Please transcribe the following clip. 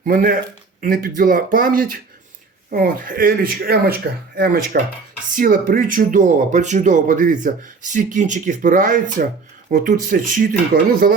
Мене не підвела пам'ять. От, Елічка, Емочка сіла причудово, причудово, подивіться, всі кінчики впираються, отут все чітенько. Ну,